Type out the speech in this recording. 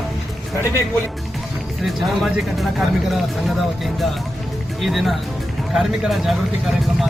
ಕಡಿಮೆ ಕೂಲಿ. ಶ್ರೀ ಚೆನ್ನಮ್ಮಾಜಿ ಕಟ್ಟಡ ಕಾರ್ಮಿಕರ ಸಂಘದ ವತಿಯಿಂದ ಈ ದಿನ ಕಾರ್ಮಿಕರ ಜಾಗೃತಿ ಕಾರ್ಯಕ್ರಮ.